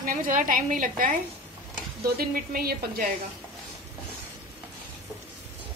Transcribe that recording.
पकने में ज़्यादा टाइम नहीं लगता है, 2-3 मिनट में ये पक जाएगा।